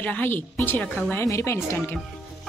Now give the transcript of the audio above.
रहा ये पीछे रखा हुआ है मेरे पेन स्टैंड के।